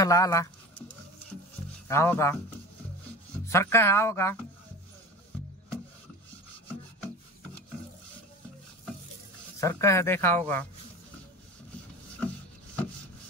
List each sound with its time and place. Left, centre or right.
0.0 s a sound: centre
1.9 s speech: centre
3.4 s speech: centre
9.6 s speech: centre